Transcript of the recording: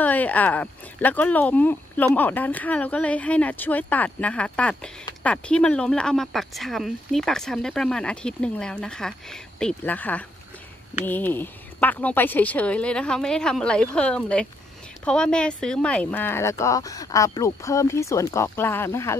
ย แล้วก็ล้มออกด้านข้างแล้วก็เลยให้นัดช่วยตัดนะคะตัดที่มันล้มแล้วเอามาปักชำนี่ปักชำได้ประมาณอาทิตย์หนึ่งแล้วนะคะติดแล้วค่ะ นี่ปักลงไปเฉยๆเลยนะคะไม่ได้ทำอะไรเพิ่มเลยเพราะว่าแม่ซื้อใหม่มาแล้วก็ปลูกเพิ่มที่สวนเกาะกลางนะคะ